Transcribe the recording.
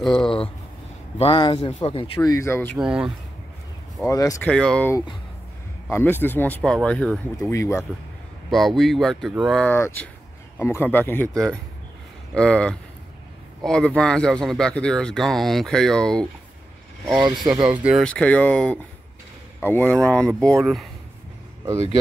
Vines and fucking trees that was growing. All that's KO'd. I missed this one spot right here with the weed whacker. But I weed whacked the garage. I'm gonna come back and hit that. All the vines that was on the back of there is gone, KO'd. All the stuff that was there is KO'd. I went around the border of the gate.